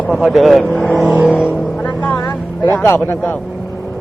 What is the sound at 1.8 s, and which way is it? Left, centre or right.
Vehicle, left.